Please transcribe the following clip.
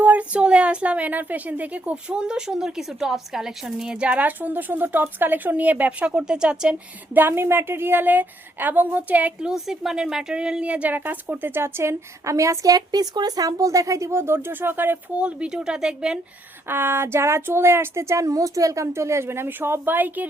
চলে আসলাম NR fashion থেকে খুব সুন্দর সুন্দর কিছু টপস কালেকশন নিয়ে। যারা সুন্দর সুন্দর টপস কালেকশন নিয়ে ব্যবসা করতে চাচ্ছেন, দামি ম্যাটেরিয়ালে এবং হচ্ছে এক্সক্লুসিভ মানের ম্যাটেরিয়াল নিয়ে যারা কাজ করতে চাচ্ছেন, আমি আজকে এক পিস করে স্যাম্পল দেখাই দিব। ধৈর্য সহকারে ফুল ভিডিওটা দেখবেন। যারা চলে আসতে চান, মোস্ট welcome, চলে আসবেন। আমি সবাইকে।